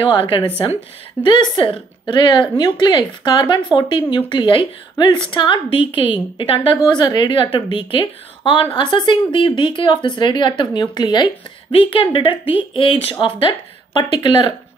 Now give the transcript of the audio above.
Bioorganism, this nuclei, carbon-14 nuclei, will start decaying. It undergoes a radioactive decay. On assessing the decay of this radioactive nuclei, we can detect the age of that particular